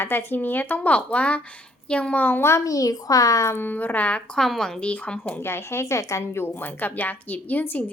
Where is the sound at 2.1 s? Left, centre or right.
Left.